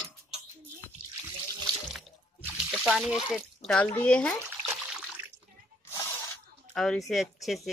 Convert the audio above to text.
तो पानी ऐसे डाल दिए हैं और इसे अच्छे से।